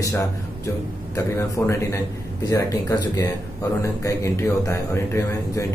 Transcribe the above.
मिश्रा जो तकरीबन 499 picture acting कर चुके हैं और उनका एक इंटरव्यू होता है और इंटरव्यू में जो।